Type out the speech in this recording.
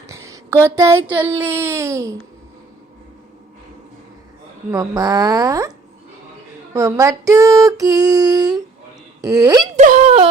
কোথায় চললি মামা? মামা টুকি, এই তো।